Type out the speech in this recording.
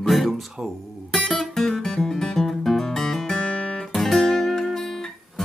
Brigham's Hole.